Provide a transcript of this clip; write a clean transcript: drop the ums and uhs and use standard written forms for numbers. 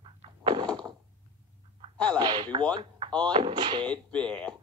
Hello everyone, I'm Ted Bear.